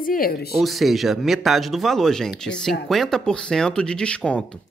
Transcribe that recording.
euros. Ou seja, metade do valor, gente. Exato. 50% de desconto.